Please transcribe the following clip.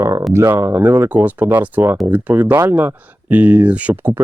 Для невеликого господарства відповідальна, і щоб купити.